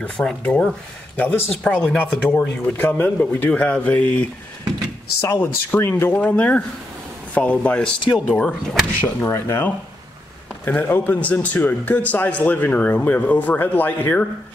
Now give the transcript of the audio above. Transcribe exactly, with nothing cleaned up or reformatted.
Your front door. Now this is probably not the door you would come in, but we do have a solid screen door on there, followed by a steel door that we're shutting right now. And it opens into a good sized living room. We have overhead light here.